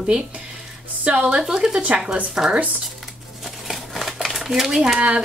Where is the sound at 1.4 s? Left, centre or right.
Centre.